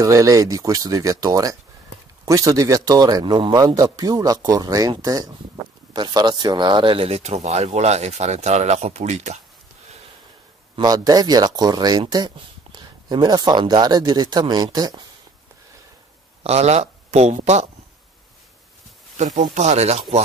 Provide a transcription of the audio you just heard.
Relè di questo deviatore. Questo deviatore non manda più la corrente per far azionare l'elettrovalvola e far entrare l'acqua pulita, ma devia la corrente e me la fa andare direttamente alla pompa per pompare l'acqua.